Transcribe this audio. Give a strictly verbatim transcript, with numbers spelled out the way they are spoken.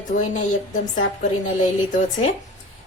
ધોઈને એકદમ સાફ કરીને લઈ લીધો છે.